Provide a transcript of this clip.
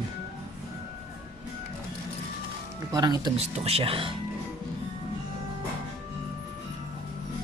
Parang ito gusto ko siya.